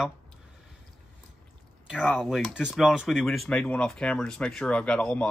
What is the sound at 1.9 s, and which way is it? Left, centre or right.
Speech, centre.